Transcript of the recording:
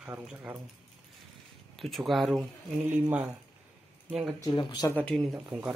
Karung, karung. 7 karung, ini 5. Ini yang kecil, yang besar tadi ini tak bongkar.